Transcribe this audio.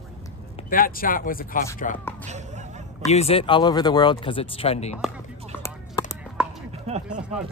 That shot was a cough drop. Use it all over the world because it's trending.